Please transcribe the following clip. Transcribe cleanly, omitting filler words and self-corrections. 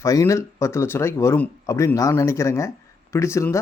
Final 10 லட்ச ரூபாய்க்கு வரும் அப்படின்னு நான் நினைக்கிறேங்க. பிடிச்சிருந்தா.